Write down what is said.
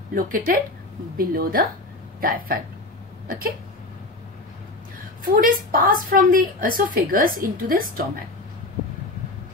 Located below the diaphragm. Okay. Food is passed from the esophagus into the stomach.